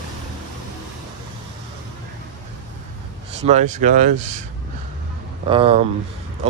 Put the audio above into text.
It's nice, guys. A